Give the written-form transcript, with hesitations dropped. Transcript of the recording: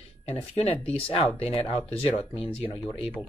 And if you net these out, they net out to zero. It means, you know, you're able